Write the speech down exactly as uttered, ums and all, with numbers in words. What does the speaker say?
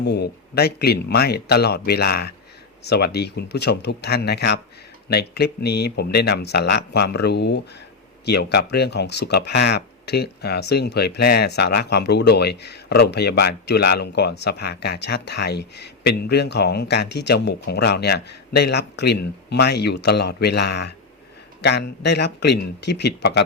มูกได้กลิ่นไหม้ตลอดเวลา สวัสดีคุณผู้ชมทุกท่านนะครับ ในคลิปนี้ผมได้นำสาระความรู้ เกี่ยวกับเรื่องของสุขภาพที่ซึ่งเผยแพร่สาระความรู้โดยโรงพยาบาลจุฬาลงกรณ์สภากาชาดไทย เป็นเรื่องของการที่จมูกของเราเนี่ยได้รับกลิ่นไหม้อยู่ตลอดเวลา การได้รับกลิ่นที่ผิดปก